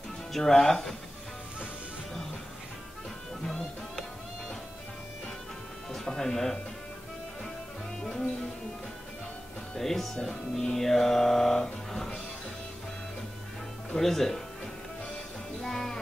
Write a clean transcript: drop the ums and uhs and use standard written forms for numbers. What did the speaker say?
Giraffe. What's behind that? They sent me, what is it?